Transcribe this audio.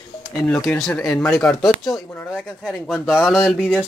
En lo que viene a ser en Mario Kart 8. Y bueno, ahora voy a canjear en cuanto haga lo del vídeo.